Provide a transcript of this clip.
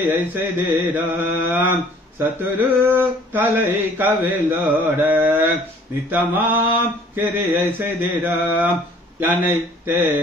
செய்திடும். சத்துரு தலை கவிழ்ந்தோட நித்தமாம் கிரியை செய்திடும். என்னை.